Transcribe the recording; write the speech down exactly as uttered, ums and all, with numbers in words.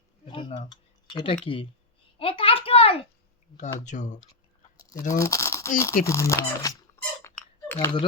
এটা না, এটা কি? এ কাটল। গাজর। এটাও এই কেটে দিলাম গাজর।